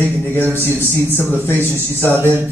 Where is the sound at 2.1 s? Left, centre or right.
Right.